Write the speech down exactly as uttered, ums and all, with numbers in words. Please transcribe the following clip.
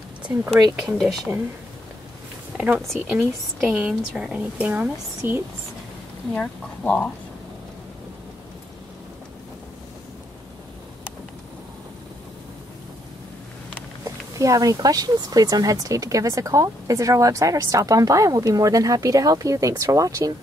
It's in great condition. I don't see any stains or anything on the seats. They are cloth. If you have any questions, please don't hesitate to give us a call, visit our website, or stop on by, and we'll be more than happy to help you. Thanks for watching.